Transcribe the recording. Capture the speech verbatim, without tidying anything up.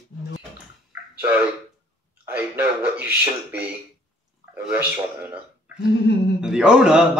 Charlie, I know what you shouldn't be. A restaurant owner. The owner?